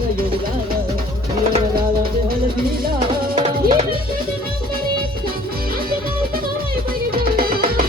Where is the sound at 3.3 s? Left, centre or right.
Centre.